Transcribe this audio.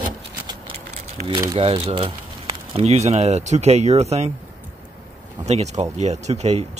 Give you guys, I'm using a 2K urethane. I think it's called, yeah, 2K.